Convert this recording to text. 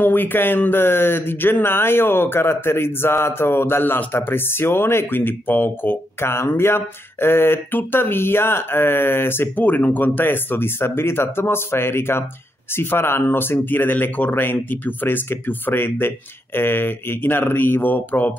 Weekend di gennaio caratterizzato dall'alta pressione, quindi poco cambia. Tuttavia, seppur in un contesto di stabilità atmosferica, si faranno sentire delle correnti più fresche e più fredde in arrivo proprio.